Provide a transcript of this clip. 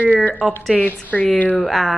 Updates for you.